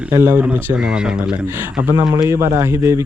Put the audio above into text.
എല്ലാം ഒരുമിച്ച് തന്നെ വന്നതാണല്ലേ. അപ്പം നമ്മൾ ഈ വരാഹി ദേവി.